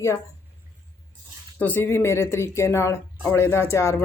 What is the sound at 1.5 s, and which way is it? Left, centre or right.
Speech, centre.